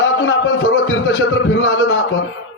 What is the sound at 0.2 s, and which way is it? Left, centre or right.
Speech, left.